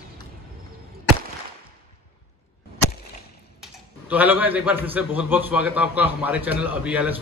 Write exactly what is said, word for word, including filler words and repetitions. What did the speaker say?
तो hello guys, एक बार फिर से बहुत बहुत स्वागत है आपका हमारे चैनल अभी एल एस।